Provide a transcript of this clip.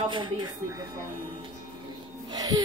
Y'all gonna be asleep before me.